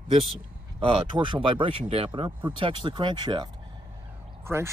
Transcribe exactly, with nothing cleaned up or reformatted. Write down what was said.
This uh, torsional vibration dampener protects the crankshaft. Crankshaft.